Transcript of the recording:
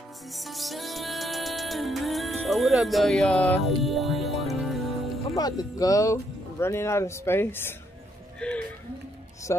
So what up though, y'all? I'm about to go. I'm running out of space. So.